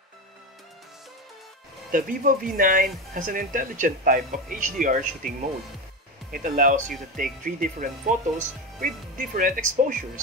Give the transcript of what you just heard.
The Vivo V9 has an intelligent type of HDR shooting mode. It allows you to take three different photos with different exposures.